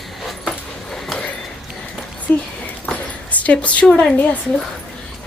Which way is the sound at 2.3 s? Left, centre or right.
Left.